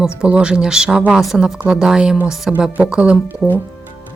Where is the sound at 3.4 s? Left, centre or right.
Centre.